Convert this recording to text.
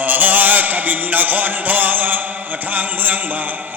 กบินนครทองทางเมืองบา